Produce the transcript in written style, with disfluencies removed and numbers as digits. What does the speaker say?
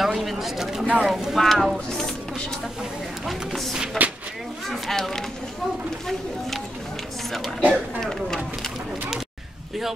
Don't even stuff. No, wow. Just push your stuff on the ground. She's out. So out. We hope.